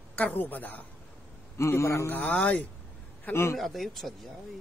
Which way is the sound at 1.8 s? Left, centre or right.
Left.